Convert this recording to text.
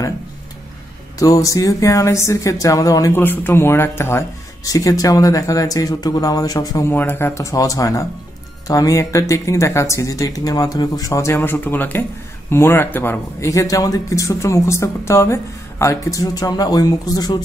তো সিওপি অ্যানালাইসিসের ক্ষেত্রে আমাদের অনেকগুলো সূত্র মনে রাখতে হয়। সেক্ষেত্রে আমাদের দেখা যায় যে এই সূত্রগুলো আমাদের সবসময় মনে রাখা এত সহজ হয় না। তো আমি একটা টেকনিক দেখাচ্ছি, যে টেকনিকের মাধ্যমে খুব সহজেই আমরা সূত্রগুলোকে মনে রাখতে পারবো। এই ক্ষেত্রে আমাদের কিছু সূত্র মুখস্থ করতে হবে, আর কিছু সূত্র আমরা ওই মুখস্থ সূত্র।